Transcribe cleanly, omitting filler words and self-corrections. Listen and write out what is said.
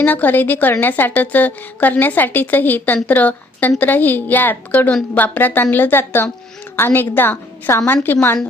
खरेदी करण्यासाठीचंही तंत्रही या ॲपकडून वापरात आणलं जातं. अनेकदा सामान किमान.